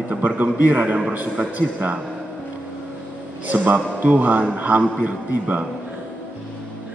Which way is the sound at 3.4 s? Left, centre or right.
Right.